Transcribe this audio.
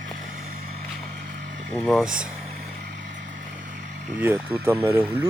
У нас є тут ми регулюємо.